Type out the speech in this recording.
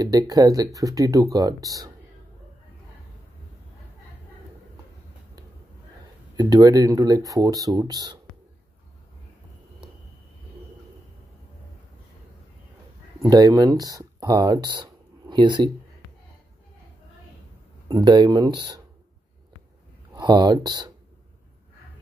A deck has like 52 cards. It divided into like 4 suits. Diamonds, hearts. Here see, diamonds, hearts,